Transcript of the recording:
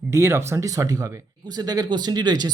D এর অপশানটি সঠিক হবে। 21-এর দাগের কোশ্চেনটি রয়েছে,